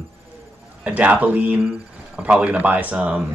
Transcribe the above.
Adapalene. I'm probably gonna buy some